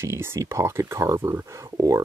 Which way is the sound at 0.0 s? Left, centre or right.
Right.